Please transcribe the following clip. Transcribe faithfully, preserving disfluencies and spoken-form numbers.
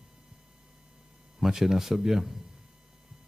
Macie na sobie.